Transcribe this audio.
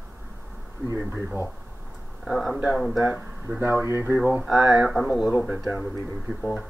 Eating people. I'm down with that. You're now eating people? I'm a little bit down with eating people.